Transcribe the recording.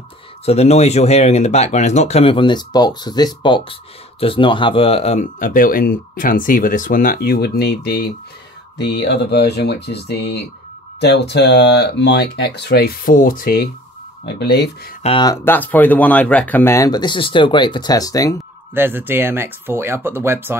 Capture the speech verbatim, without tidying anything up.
So the noise you're hearing in the background is not coming from this box, because this box does not have a, um, a built-in transceiver. This one, that you would need the, the other version, which is the Delta Mike X-Ray forty, I believe. Uh, that's probably the one I'd recommend, but this is still great for testing. There's the D M X forty. I'll put the website